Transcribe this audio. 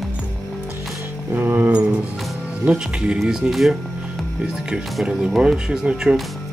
Значки різні є. Є такий ось переливаючий значок.